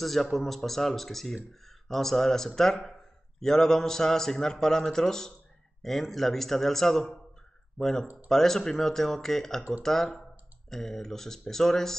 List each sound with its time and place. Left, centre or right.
0.0 s a man's voice: centre
9.6 s speech: right
9.8 s a man's voice: centre